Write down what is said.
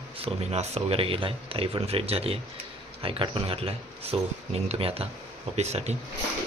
So मी नाश्ता वगैरे केला आहे, ताई पण फ्रेश झाली आहे, I card पण घातला आहे. सो निघतो मी आता ऑफिससाठी.